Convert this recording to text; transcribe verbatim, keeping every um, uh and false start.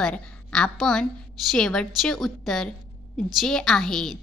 आपण शेवटचे उत्तर जे आहे.